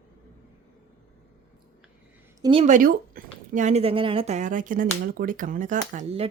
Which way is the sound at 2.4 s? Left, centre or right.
Right.